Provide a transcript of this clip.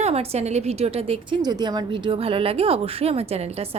আমার চ্যানেলে ভিডিওটা দেখছেন, যদি আমার ভিডিও ভালো লাগে অবশ্যই আমার চ্যানেলটা।